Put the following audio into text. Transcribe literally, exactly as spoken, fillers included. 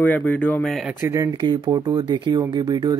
या वीडियो में एक्सीडेंट की फोटो देखी होगी। वीडियो।